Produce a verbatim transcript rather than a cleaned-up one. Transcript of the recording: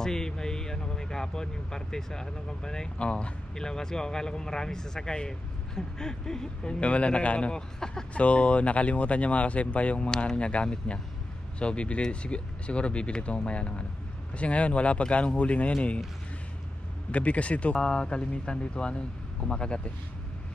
Kasi may ano kami kahapon, yung parte sa ano company. Oo. Ilabas ko, akala ko marami sasakay eh. Kung Yung wala naka ano. drive ako. So nakalimutan niya mga kasempa yung mga ano niya, gamit niya. So bibili sig- siguro bibili ito mamaya ng ano. Kasi ngayon wala pa ganong huli ngayon eh. Gabi kasi ito uh, kalimitan dito ano eh, kumakagat eh.